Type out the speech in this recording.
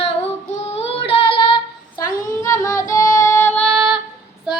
ನಾವು ಕೂಡಲ ಸಂಗಮ ದೇವ.